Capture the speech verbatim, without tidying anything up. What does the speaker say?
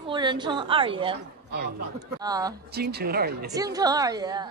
湖人称二爷。二爷啊，京城二爷。京城二爷。